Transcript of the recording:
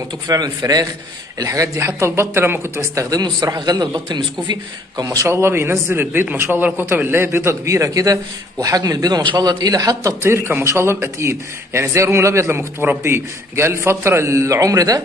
قلت لكم فعلا الفراخ الحاجات دي، حتى البط لما كنت بستخدمه الصراحة غلى البط المسكوفي كان ما شاء الله بينزل البيض ما شاء الله لا قوة بالله، بيضة كبيرة كده وحجم البيضة ما شاء الله تقيلة. حتى الطير كان ما شاء الله بيبقى تقيل، يعني زي الرومي الأبيض لما كنت بربيه جه الفترة العمر ده.